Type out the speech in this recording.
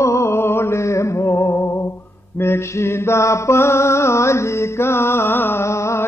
Πόλεμο με 60 παλικάρια.